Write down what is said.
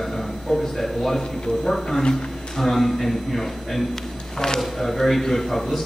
corpus that a lot of people have worked on, and you know, and thought of a very good probabilistic.